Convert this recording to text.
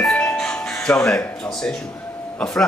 Tony. Alsatian. Oh,